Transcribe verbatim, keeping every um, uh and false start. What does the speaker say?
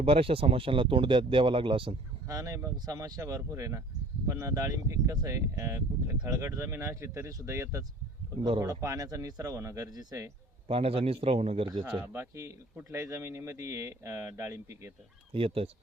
बऱ्याचशा समस्यांना तोंड द्या द्यावं लागलं असेल. हा, नाही, मग समस्या भरपूर आहे ना, पण डाळिंब पीक कसं आहे, अं, कुठले खळगट जमीन असली तरी सुद्धा येतच, फक्त बरोबर. थोडं पाण्याचा निचरा होणं गरजेचं आहे. बाकी- पाण्याचा निचरा होणं गरजेचं हा, बाकी कुठल्याही जमिनीमध्ये हे अं, डाळिंब पीक येतं. आहे, येतच.